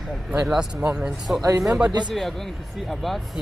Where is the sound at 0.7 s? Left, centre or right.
Right.